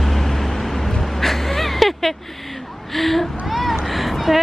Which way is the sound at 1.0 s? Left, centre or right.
Centre.